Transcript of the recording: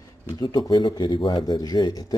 Di tutto quello che riguarda Hergé e